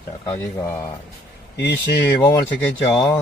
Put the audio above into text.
자, 가격은 25만원 적혀있죠.